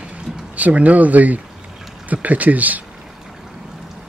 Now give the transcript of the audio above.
So we know the pit is